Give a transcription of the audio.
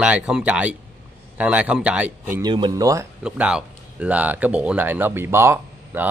Này không chạy, thằng này không chạy thì như mình nói lúc đầu là cái bộ này nó bị bó.